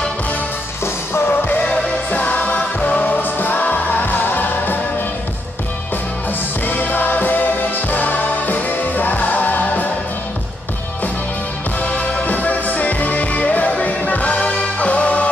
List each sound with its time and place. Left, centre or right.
1.1 s music: left
1.6 s music: centre
6.6 s music: left
11.8 s music: centre